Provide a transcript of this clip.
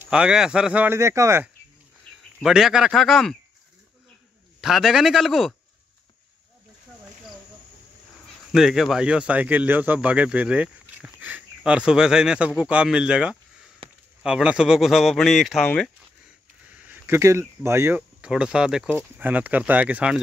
आ गया सरस वाली देखा है, बढ़िया कर रखा काम, ठा देगा नहीं कल को। देखे भाइयों साइकिल लियो, सब भागे फिर रहे और सुबह से इन्हें सबको काम मिल जाएगा अपना। सुबह को सब अपनी ईख ठाओगे, क्योंकि भाइयों थोड़ा सा देखो मेहनत करता है किसान।